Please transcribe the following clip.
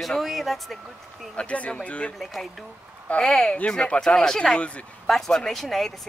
Jui, that's the good thing. You Ati don't know my simjui. babe like I do. Ah, nyinyi mmepatana juzi. But tunaishi na yeye the same.